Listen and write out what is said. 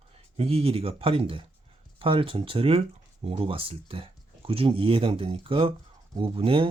여기 길이가 8인데 8 전체를 5로 봤을 때 그중 2에 해당되니까 5분의